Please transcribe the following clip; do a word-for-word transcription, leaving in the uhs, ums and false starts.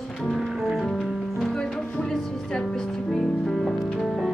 Только пули свистят по степи.